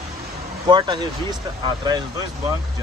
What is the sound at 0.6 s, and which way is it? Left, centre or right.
Speech, centre.